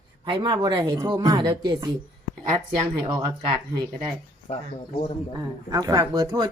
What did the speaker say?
ไผมาบ่ได้ให้โทรมาเดี๋ยวเจสิอัดเสียงให้ออกอากาศให้ก็ได้ ฝากเบอร์โทรทั้งหมด เอาฝากเบอร์โทร